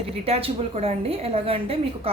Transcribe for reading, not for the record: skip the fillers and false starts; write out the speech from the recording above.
Detachable కూడా అండి. ఎలాగంటే మీకు.